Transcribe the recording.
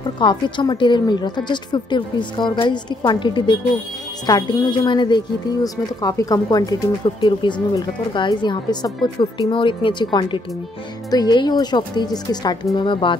और काफ़ी अच्छा मटेरियल मिल रहा था जस्ट 50 रुपीज़ का। और गाइस इसकी क्वांटिटी देखो, स्टार्टिंग में जो मैंने देखी थी उसमें तो काफ़ी कम क्वांटिटी में 50 रुपीज़ में मिल रहा था। और गाइस यहाँ पे सब कुछ 50 में और इतनी अच्छी क्वांटिटी में। तो यही वो शॉप थी जिसकी स्टार्टिंग में मैं बात